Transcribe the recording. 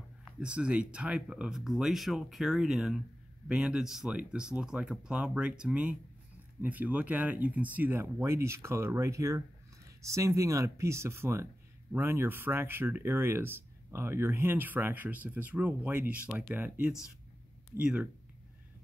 This is a type of glacial carried in banded slate. This looked like a plow break to me. And if you look at it, you can see that whitish color right here. Same thing on a piece of flint. Around your fractured areas, your hinge fractures, if it's real whitish like that, it's either